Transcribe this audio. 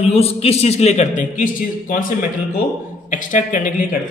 Use किस चीज के लिए करते हैं, किस चीज, कौन से मेटल को एक्सट्रैक्ट करने के लिए करते हैं।